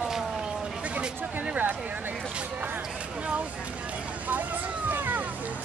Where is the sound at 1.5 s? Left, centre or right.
Right.